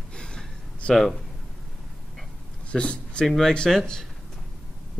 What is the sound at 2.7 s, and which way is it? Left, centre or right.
Speech, left.